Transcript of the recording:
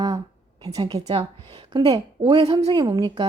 괜찮겠죠? 근데 5의 3승이 뭡니까?